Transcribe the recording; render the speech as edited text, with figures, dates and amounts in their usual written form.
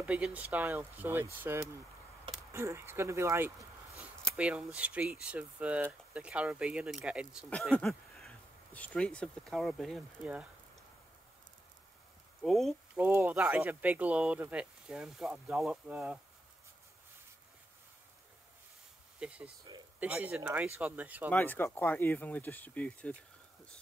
Caribbean style, so Nice. It's going to be like being on the streets of the Caribbean and getting something. The streets of the Caribbean. Yeah. Oh, Oh, that is a big load of it. James got a dollop there. This is a nice one. This one. Mike's got quite evenly distributed.